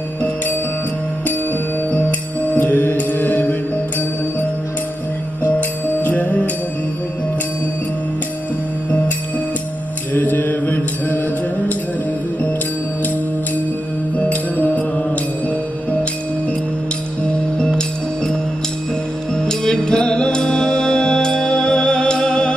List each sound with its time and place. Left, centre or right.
1.9 s mantra: left
5.6 s music: left
10.1 s mantra: left
14.1 s music: left
17.7 s music: centre